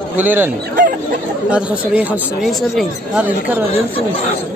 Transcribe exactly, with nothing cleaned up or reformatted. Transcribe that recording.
قولي رن. هذا خمسة وسبعين خمسة وسبعين سبعين. هذا ذكر هذا أنثى.